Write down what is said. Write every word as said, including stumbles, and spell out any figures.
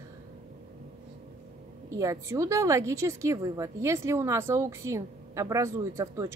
И отсюда логический вывод. Если у нас ауксин образуется в точке